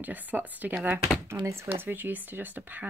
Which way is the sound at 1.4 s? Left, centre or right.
Right.